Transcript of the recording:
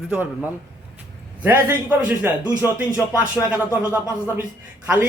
দিতে পারবেন মাল? যে যে কি করবে শেষ নাই, 200, 300, 500, 1000, 10,000, 5000 পিস খালি।